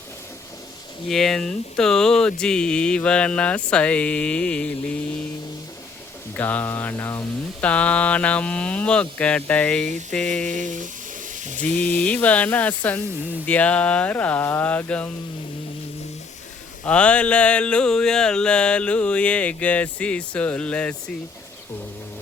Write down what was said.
ఎంతో జీవన శైలి. గానం తానం ఒకటైతే జీవన సంధ్యారాగం. అలలు అలలు ఎగసి సొలసి.